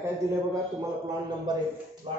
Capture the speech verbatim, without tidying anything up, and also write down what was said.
काय दिलंय बघा तुम्हाला. प्लांट नंबर एक, प्लांट.